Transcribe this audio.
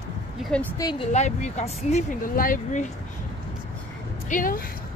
You can stay in the library, you can sleep in the library, you know.